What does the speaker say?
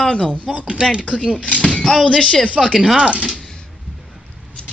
Welcome back to cooking. Oh, this shit fucking hot.